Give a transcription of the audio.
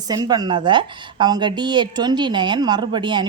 Send பண்ணதை அவங்க DA 29 மறுபடியும்.